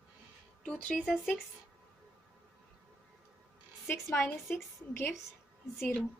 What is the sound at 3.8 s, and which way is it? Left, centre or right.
A woman's voice, left.